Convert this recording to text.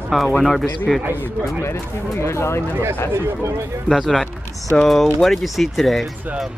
One orb disappeared. That's what I. So, what did you see today?